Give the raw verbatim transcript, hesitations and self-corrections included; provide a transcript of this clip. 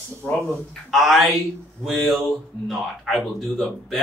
No problem. I will not. I will do the best.